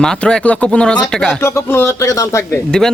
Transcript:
মাত্র 1,15,000 টাকা। 1,15,000 টাকা দাম থাকবে। দিবেন।